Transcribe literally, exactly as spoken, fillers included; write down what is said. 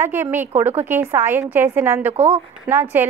అలాగే మీ కొడుకుకి సాయం చేసినందుకు నా చెల్లి.